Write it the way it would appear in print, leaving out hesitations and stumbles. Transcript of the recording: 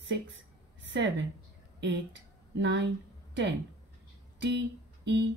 6, 7, 8, 9, 10. T, E.